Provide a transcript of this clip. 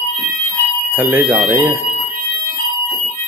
تھلے جا رہے ہاں۔